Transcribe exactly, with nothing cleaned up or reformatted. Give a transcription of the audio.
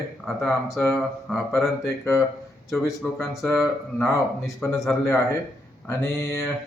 आता आमचं पर्यंत एक चोवीस लोकांचं नाव निष्पन्न झालेले आहे आणि.